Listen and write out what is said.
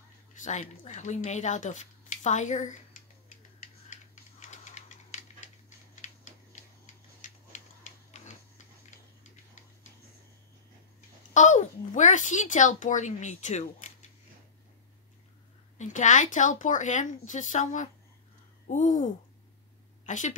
Because I'm really made out of fire. Oh, where's he teleporting me to? And can I teleport him to somewhere? Ooh, I should.